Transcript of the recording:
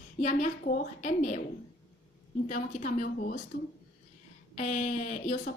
E a minha cor é mel. Então, aqui tá o meu rosto. Eu só